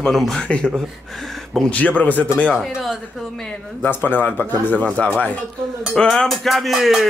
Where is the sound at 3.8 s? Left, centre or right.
Left.